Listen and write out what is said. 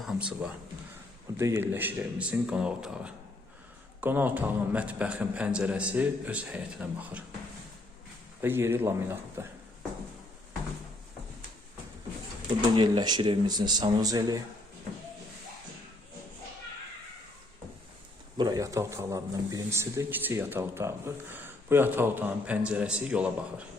Hamısı var. Burada yerləşir evimizin qonaq otağı. Qonaq otağının mətbəxin pəncərəsi öz həyətinə baxır və yeri laminatdır. Burada yerləşir evimizin sanuzeli. Bura yataq otaqlarından birincisidir, kiçik yataq otağıdır. Bu yataq otağının pəncərəsi yola baxır.